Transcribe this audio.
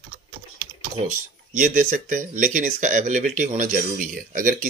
घोष, ये दे सकते हैं, लेकिन इसका अवेलेबिलिटी होना ज़रूरी है। अगर